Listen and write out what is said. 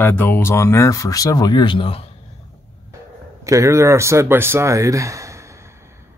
Had those on there for several years now. Okay, here they are side by side.